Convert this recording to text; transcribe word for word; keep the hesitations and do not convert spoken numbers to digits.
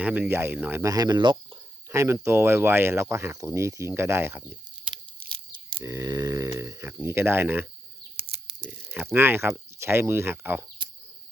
ให้มันใหญ่หน่อยไม่ให้มันรก ให้มันโตไวๆแล้วก็หักตรงนี้ทิ้งก็ได้ครับเนี่ย หักนี้ก็ได้นะ หักง่ายครับใช้มือหักเอา